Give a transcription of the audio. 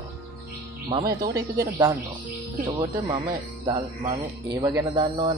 මම එතකොට ඒක ගැන දන්නවා. එතකොට මම ඒව ගැන දන්නවා.